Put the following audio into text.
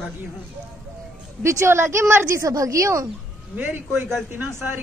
भगी हूँ। बिचौला की मर्जी से भगी हूँ। मेरी कोई गलती ना, सारी।